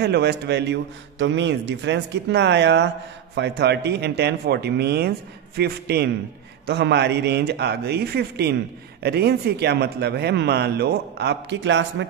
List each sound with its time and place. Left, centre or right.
0.0 s a man's voice: right